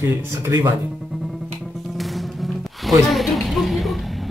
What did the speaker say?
Sakrivanje. Koji? Ajme, drugi, drugi, drugi.